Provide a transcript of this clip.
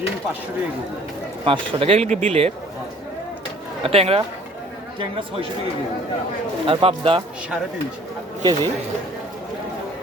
500 টাকা কেজি। 500 টাকা। এগুলো কি বিলের? আর ট্যাংরা? ট্যাংরা 600 টাকা কেজি। আর পাবদা? 350 কেজি।